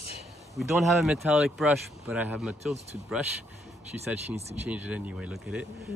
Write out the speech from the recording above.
We don't have a metallic brush, but I have Mathilde's toothbrush. She said she needs to change it anyway, look at it.